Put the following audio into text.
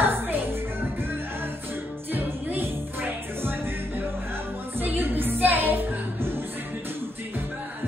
Those things. Do you eat bricks? So you'd be safe.